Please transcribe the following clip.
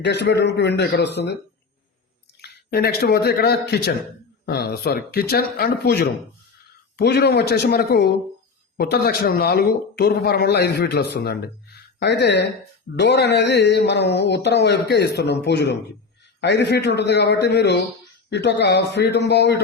Guest బెడ్రూమ్కి window ఇక్కడ వస్తుంది. నెక్స్ట్ పోతే ఇక్కడ kitchen and puja room. Puja room వచ్చేసి మనకు ఉత్తర దక్షిణం 4, తూర్పు పరమడలో 5 ఫీట్లు వస్తుందండి. అయితే డోర్ అనేది మనం ఉత్తరం వైపుకే ఇస్తున్నాం పూజ రూమ్కి. 5 ఫీట్లు ఉంటుంది కాబట్టి మీరు ఇటు ఒక ఫీటు బావు, ఇటు.